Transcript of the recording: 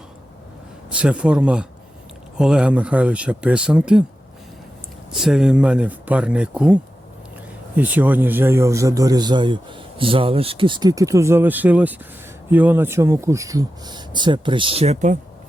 Це форма Олега Михайловича Писанки. Це він в мене в парнику. І сьогодні ж я його вже дорізаю залишки, скільки тут залишилось його на цьому кущу. Це прищепа.